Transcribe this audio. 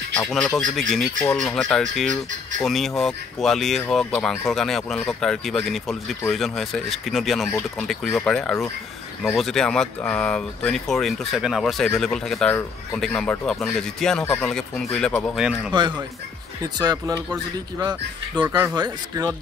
আপোনালোকক যদি গিনি ফল নহ'লে টাৰ্কিৰ কণী হওক, পোৱালিয়ে হওক বা মাংসৰ কাৰণে আপোনালোকক টাৰ্কি বা গিনি ফল যদি প্ৰয়োজন হৈ আছে, স্ক্ৰীণত দিয়া নম্বৰটো কণ্টেক্ট কৰিব পাৰে। আৰু নৱজিতে আমাক 24x7 hours available থাকে তাৰ কণ্টেক্ট নাম্বাৰটো। আপোনালোকে যেতিয়া নহওক আপোনালোকে ফোন কৰিলে পাব, হয়নে নহয়? হয়, নিশ্চয়। আপোনালোকৰ যদি কিবা দৰকাৰ হয়, স্ক্ৰীণত।